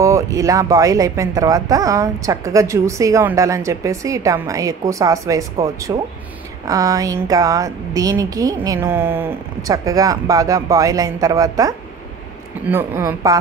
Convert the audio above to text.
ఇలా బాయిల్ అయిపోయిన తర్వాత చక్కగా జ్యూసీగా ఉండాలని చెప్పేసి ఎక్కువ సాస్ వేసుకోవచ్చు. ఇంకా దీనికి నేను చక్కగా బాగా బాయిల్ అయిన తర్వాత.